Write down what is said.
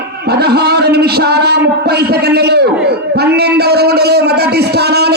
16 నిమిషాల 30 సెకండ్లు. 12వ రౌండ్లో మొదటి స్థానానికి.